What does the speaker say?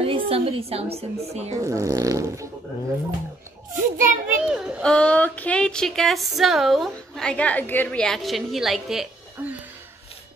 At least somebody sounds sincere. Okay, chicas, so I got a good reaction. He liked it.